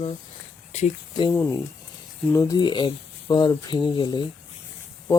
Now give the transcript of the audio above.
ঠিক তেমনি নদী একবার ভেঙে গেলে।